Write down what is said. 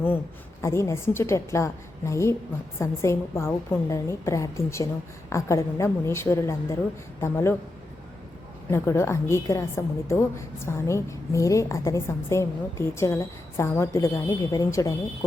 అది నశించుటెట్లా నయి సంశయము బావుపుండని ప్రార్థించెను. అక్కడనున్న మునీశ్వరులందరూ తమలో నొకడు అంగీరస మునితో, స్వామి, మీరే అతని సంశయమును తీర్చగల సమర్థులుగాని వివరించుడని.